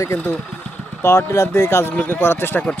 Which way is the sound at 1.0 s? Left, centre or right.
Left.